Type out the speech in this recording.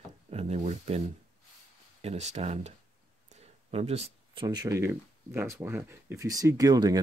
And they would have been in a stand. But I'm just trying to show you that's what happened. If you see gilding